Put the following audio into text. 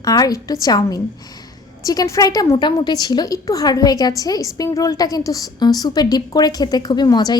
আর একটু chowmein. Chicken ফ্রাইটা মোটামুটি ছিল, একটু হার্ড হয়ে গেছে। স্প্রিং রোলটা কিন্তু স্যুপে ডিপ করে খেতে খুবই মজা।